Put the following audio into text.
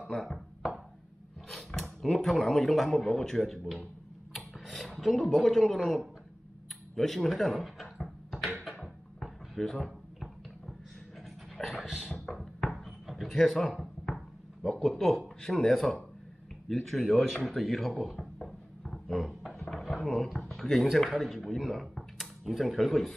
나 동업하고 나면 이런 거 한번 먹어줘야지 뭐. 이 정도 먹을 정도는 열심히 하잖아. 그래서 이렇게 해서 먹고 또 힘내서 일주일 열심히 또 일하고, 그게 인생살이지 뭐 있나? 인생 별거 있어.